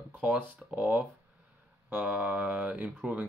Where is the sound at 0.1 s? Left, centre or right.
Right.